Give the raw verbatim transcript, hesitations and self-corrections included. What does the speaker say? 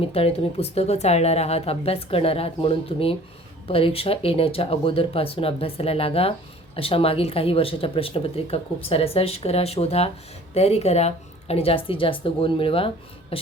निमित्ताने तुम्ही पुस्तकं चाळणार आहात, अभ्यास करणार आहात, म्हणून तुम्ही परीक्षा येण्याच्या अगोदरपासून अभ्यासाला लागा. अशा मागील काही वर्षाच्या प्रश्नपत्रिका खूप साऱ्या सर्च करा, शोधा, तयारी करा आणि जास्तीत जास्त गुण मिळवा. अशा.